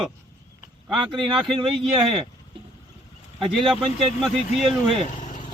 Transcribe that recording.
કાંકરી નાખીને વહી ગયા છે. આ જિલ્લા પંચાયતમાંથી થયેલું છે.